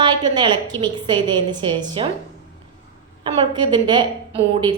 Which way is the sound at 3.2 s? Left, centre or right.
Centre.